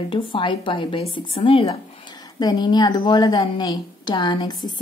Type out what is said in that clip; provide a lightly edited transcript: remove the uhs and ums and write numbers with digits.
To 5 pi by 6 എന്ന് എഴുതാം. Then ഇനി അതുപോലെ തന്നെ tan x is